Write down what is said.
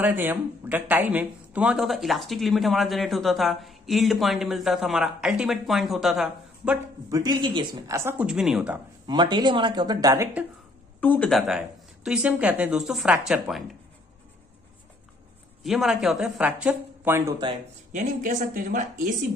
रहे थे हम डक्टाइल में, तो वहां क्या होता है, इलास्टिक लिमिट हमारा जनरेट होता था, यील्ड पॉइंट मिलता था, हमारा अल्टीमेट पॉइंट होता था। बट ब्रिटिल के केस में ऐसा कुछ भी नहीं होता, मटेरियल हमारा क्या होता है, डायरेक्ट टूट जाता है। तो इसे हम कहते हैं दोस्तों फ्रैक्चर पॉइंट। ये हमारा क्या होता है, फ्रैक्चर पॉइंट होता है। यानी हम कह सकते हैं जो हमारा एसी।